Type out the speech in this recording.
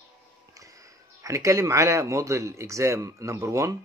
هنتكلم على model exam number 1.